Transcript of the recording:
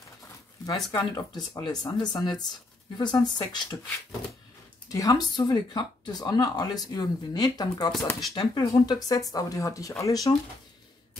Ich weiß gar nicht, ob das alle sind. Das sind jetzt, wie viel sind es? 6 Stück. Die haben es zufällig gehabt, das andere alles irgendwie nicht. Dann gab es auch die Stempel runtergesetzt, aber die hatte ich alle schon.